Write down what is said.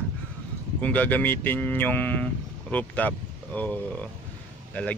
Kung gagamitin yung rooftop o lalagyan.